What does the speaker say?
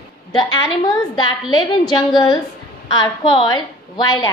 The animals that live in jungles are called wild